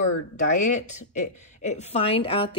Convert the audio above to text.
Diet. Find out the